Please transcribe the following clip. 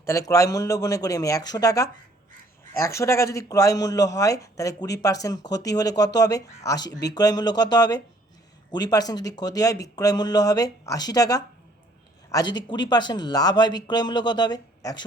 তাহলে ক্রয় মূল্য মনে করি আমি 100 টাকা। 100 টাকা যদি ক্রয় মূল্য হয়, তাহলে 20% ক্ষতি হলে কত হবে? 80। বিক্রয় মূল্য কত হবে? 20% যদি ক্ষতি হয়, বিক্রয় মূল্য হবে 80 টাকা। আর যদি 20% লাভ হয়, বিক্রয় মূল্য কত হবে? 100।